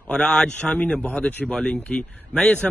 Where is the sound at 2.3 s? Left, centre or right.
Left.